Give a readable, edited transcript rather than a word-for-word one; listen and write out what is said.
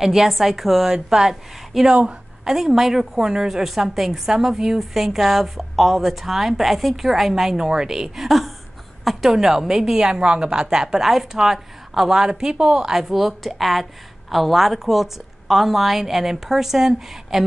And yes, I could, but you know, I think mitered corners are something some of you think of all the time, but I think you're a minority. I don't know, maybe I'm wrong about that, but I've taught a lot of people. I've looked at a lot of quilts online and in person, and